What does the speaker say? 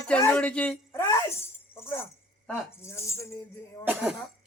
చంద్రుడికి.